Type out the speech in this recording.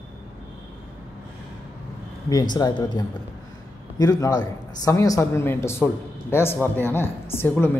B answer 1980. 24வது, சமய சார்பின்மை என்ற சொல் டேஸ் வார்த்தையான செகுலம்.